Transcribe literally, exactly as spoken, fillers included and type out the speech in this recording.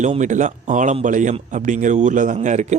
கிலோமீட்டரில் ஆலம்பாளையம் அப்படிங்கிற ஊரில் தாங்க இருக்குது.